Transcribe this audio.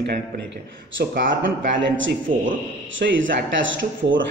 Connect பண்ணியிருக்கேன். So carbon valency 4, so is attach to 4.